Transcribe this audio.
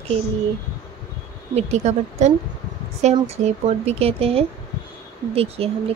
के लिए। मिट्टी का बर्तन से हम क्ले पॉट भी कहते हैं। देखिए हमने।